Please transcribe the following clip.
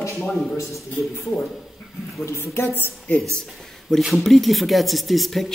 Much money versus the year before. What he forgets is, what he completely forgets is this picture.